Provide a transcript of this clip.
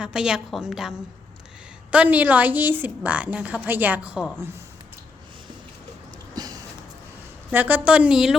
พญาขอมดำ ต้นนี้120 บาทนะคะพญาขอม แล้วก็ต้นนี้